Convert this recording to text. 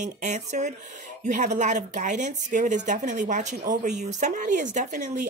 Answered. You have a lot of guidance. Spirit is definitely watching over you. Somebody is definitely